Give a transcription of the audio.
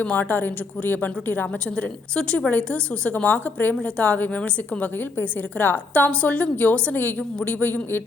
மாட்டார் என்று கூறிய பண்ருட்டி ராமச்சந்திரன் சுற்றி வளைத்து சூசகமாக பிரேமலதாவை விமர்சிக்கும் வகையில் பேசியிருக்கிறார். தாம் சொல்லும் யோசனையையும் முடிவையும்.